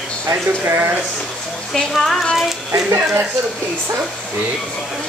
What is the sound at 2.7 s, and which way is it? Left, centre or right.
Speech, right.